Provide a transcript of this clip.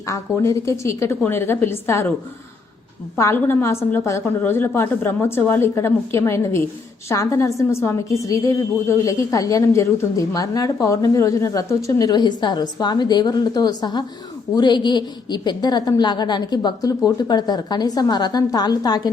ఆ కోనేరుకే చీకటి కోనేరుగా పిలుస్తారు. పాల్గొన మాసంలో 11 రోజుల పాటు బ్రహ్మోత్సవాలు ఇక్కడ ముఖ్యమైనవి. శాంత నరసింహస్వామికి, శ్రీదేవి భూదేవులకి కళ్యాణం జరుగుతుంది. మర్నాడు పౌర్ణమి రోజున రథోత్సవం నిర్వహిస్తారు. స్వామి దేవరులతో సహా ఊరేగే ఈ పెద్ద రథం లాగడానికి భక్తులు పోటీ పడతారు. కనీసం ఆ రథం తాళ్ళు తాకిన.